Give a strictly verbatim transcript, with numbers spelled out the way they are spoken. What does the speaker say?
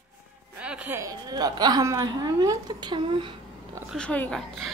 Okay, look, I have my hair behind the camera. I can show you guys.